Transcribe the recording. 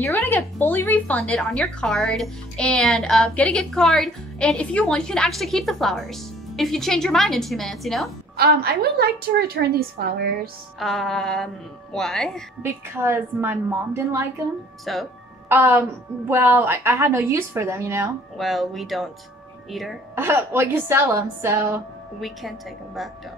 You're gonna get fully refunded on your card and get a gift card. And if you want, you can actually keep the flowers if you change your mind in 2 minutes, you know? I would like to return these flowers. Why? Because my mom didn't like them. So? Well, I had no use for them, you know? Well, we don't either. Well, you sell them, so. We can't take them back, though.